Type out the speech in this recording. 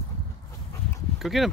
Go get him.